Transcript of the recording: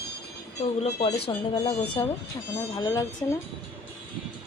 তো ওগুলো পরে সন্ধেবেলা গোছাবো, এখন আর ভালো লাগছে না।